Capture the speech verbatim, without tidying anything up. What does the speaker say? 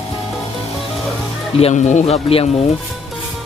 เลี้ยงหมูครับเลี้ยงหมู